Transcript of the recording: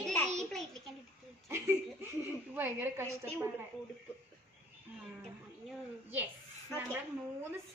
ഈ പ്ലേറ്റിലേക്ക് എടുത്ത്. ഭയങ്കര കഷ്ടപ്പാടാ. ഉടുപ്പ്. യെസ്, നമ്മൾ മൂന്ന്.